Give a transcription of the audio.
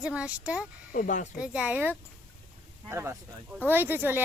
মাছটা। তো যাই হোক, ওই তো চলে।